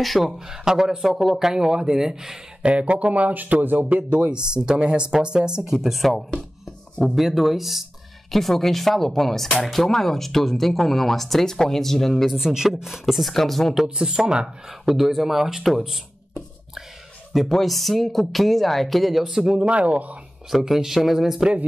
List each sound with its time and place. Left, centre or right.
0.0 s speech: centre
0.5 s speech: centre
1.4 s speech: centre
2.6 s speech: right
4.1 s speech: right; by 12.4 s centre
12.4 s speech: centre
13.8 s speech: centre
14.7 s speech: centre
17.3 s speech: centre
19.7 s speech: right
20.4 s speech: centre